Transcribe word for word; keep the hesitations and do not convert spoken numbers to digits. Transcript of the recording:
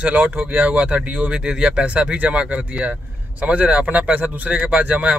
Allot हो गया हुआ था, डी ओ भी दे दिया, पैसा भी जमा कर दिया है, समझ रहे हैं। अपना पैसा दूसरे के पास जमा है।